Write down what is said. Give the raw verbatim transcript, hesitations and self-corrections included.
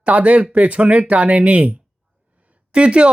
তাদের পেছনে টানেনি। তৃতীয়।